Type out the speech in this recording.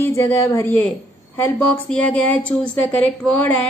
जगह भरिए। Help box दिया गया है, choose the correct word.